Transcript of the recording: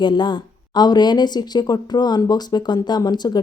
ಅವ್ರೇನೇ ಶಿಕ್ಷೆ ಕೊಟ್ಟರು ಅನುಭವಿಸ್ಬೇಕು ಅಂತ ಮನಸ್ಸು.